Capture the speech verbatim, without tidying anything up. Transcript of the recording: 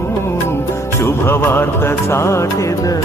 శుభవార్త చాటెదను.